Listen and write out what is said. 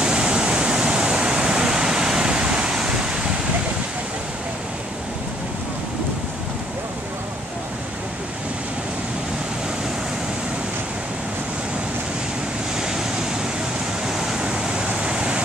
(no speech)